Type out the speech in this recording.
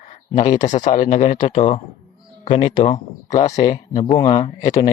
Nakita sa salad na ganito klase na bunga, ito na.